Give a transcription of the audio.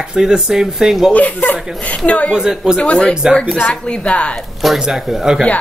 The same thing? What was the second? No, was it or exactly that? Or exactly that. Okay. Yeah.